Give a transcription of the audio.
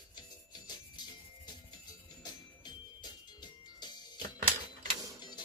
(no speech)